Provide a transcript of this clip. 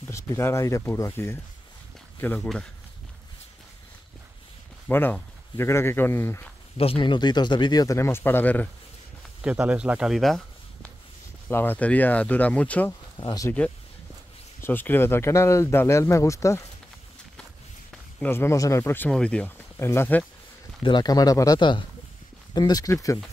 Respirar aire puro aquí, ¿eh? Qué locura. Bueno, yo creo que con 2 minutitos de vídeo tenemos para ver qué tal es la calidad. La batería dura mucho, así que suscríbete al canal, dale al me gusta. Nos vemos en el próximo vídeo. Enlace de la cámara barata en descripción.